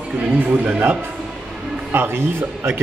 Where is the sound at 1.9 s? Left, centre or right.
Right.